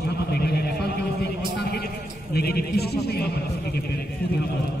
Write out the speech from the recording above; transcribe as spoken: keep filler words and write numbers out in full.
यहाँ पर देखा जाए नेपाल की ओर से एक और टारगेट, लेकिन किसको ने यहाँ पर टीम के कैप्टन खुद यहाँ पर।